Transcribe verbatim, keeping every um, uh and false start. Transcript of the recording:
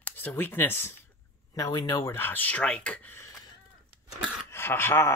It's their weakness. Now we know where to strike. Ha ha.